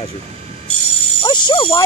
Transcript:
Oh, sure. Why?